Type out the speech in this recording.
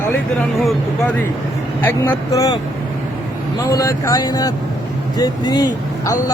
আলী রানহুর উপাধি একমাত্র মাওলা কায়নাত, যে তিনি আল্লাহ।